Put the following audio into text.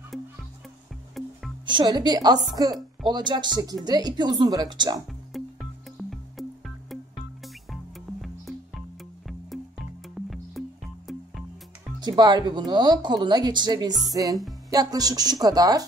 Şöyle bir askı olacak şekilde ipi uzun bırakacağım. Ki Barbie bunu koluna geçirebilsin. Yaklaşık şu kadar.